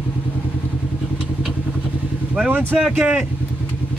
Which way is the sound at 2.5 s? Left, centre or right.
Right.